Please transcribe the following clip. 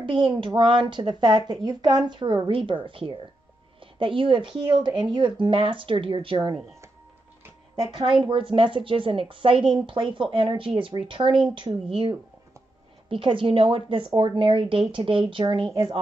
Being drawn to the fact that you've gone through a rebirth here, that you have healed and you have mastered your journey. That kind words, messages, and exciting, playful energy is returning to you because you know what this ordinary day-to-day journey is.